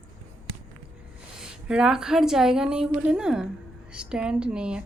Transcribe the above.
রাখার জায়গা নেই বলে না, স্ট্যান্ড নেই।